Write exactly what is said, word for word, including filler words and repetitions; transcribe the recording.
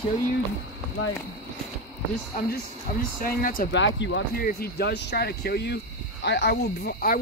Kill you, like this. I'm just, I'm just saying that to back you up here. If he does try to kill you, I, I will, I.